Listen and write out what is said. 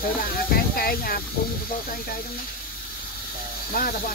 ធ្វើតែអាកែងកែងអាពុំសកែងកែងហ្នឹងបាទតែ។